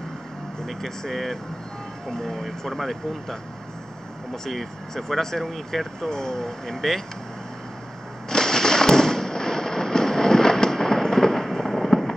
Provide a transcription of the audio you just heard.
Tiene que ser como en forma de punta, como si se fuera a hacer un injerto en V.